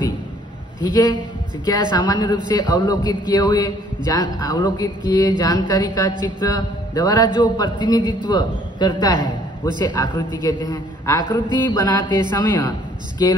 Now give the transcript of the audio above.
ठीक है, तो क्या सामान्य रूप से अवलोकित किए जानकारी का चित्र द्वारा जो प्रतिनिधित्व करता है उसे आकृति कहते हैं। आकृति बनाते समय स्केल।